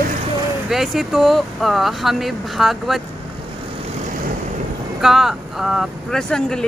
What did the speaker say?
वैसे तो हमें भागवत का प्रसंग।